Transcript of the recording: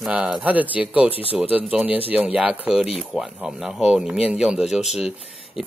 那它的结构其实我这中间是用亚克力环哈，然后里面用的就是一。